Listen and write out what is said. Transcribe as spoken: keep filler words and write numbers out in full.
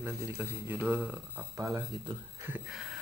Nanti dikasih judul apalah gitu.